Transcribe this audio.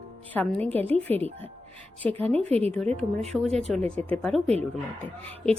সামনে গেলেই ফেরিঘাট, সেখানে ফেরি ধরে তোমরা সোজা চলে যেতে পারো বেলুড় মঠে।